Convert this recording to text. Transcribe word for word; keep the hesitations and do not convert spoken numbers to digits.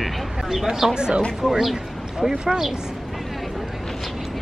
Also, fork for your fries.